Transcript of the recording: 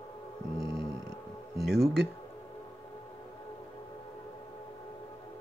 Noog?